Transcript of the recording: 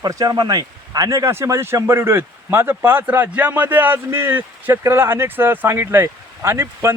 प्रचार नाही, अनेक असे माझे 100 व्हिडिओ आहेत. माझं 5 राज्यामध्ये आज मी शेतकऱ्याला अनेक सांगितलं आहे आणि.